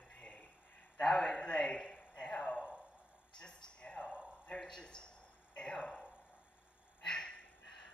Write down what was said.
Pig. That would, like, ew. Just ew. They're just ew.